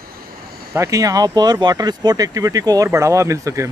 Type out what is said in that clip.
ताकि यहाँ पर water sport activity को और बढ़ावा मिल सके।